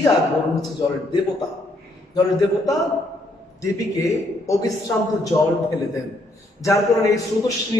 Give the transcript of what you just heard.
আর বরুণ হচ্ছে জলের দেবতা। জলের দেবতা দেবীকে অবিশ্রান্ত জল ঢেলে দেন, যার কারণে এই স্রোতস্বিনী।